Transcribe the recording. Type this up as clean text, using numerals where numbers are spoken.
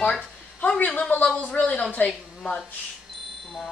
Part. Hungry Luma levels really don't take much long.